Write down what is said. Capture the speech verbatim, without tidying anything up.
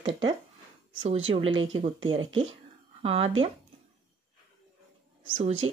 എടുത്തിട്ട് സൂചി ഉള്ളിലേക്ക് കുത്തിയിറക്കി ആദ്യം സൂചി.